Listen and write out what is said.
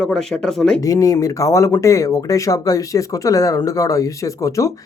కూడా షట్టర్స్ ఉన్నాయి. దీన్ని మీరు కావాలనుకుంటే ఒకటే షాప్ గా యూస్ చేసుకోవచ్చు, లేదా రెండు కూడా యూస్ చేసుకోవచ్చు.